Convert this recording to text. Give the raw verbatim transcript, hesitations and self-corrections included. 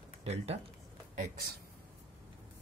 delta x.